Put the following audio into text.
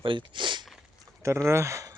पाहिजेत. तर.